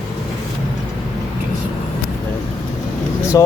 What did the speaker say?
So,